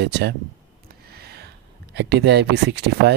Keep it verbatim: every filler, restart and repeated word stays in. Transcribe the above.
রয়েছে। একটিতে IP sixty five.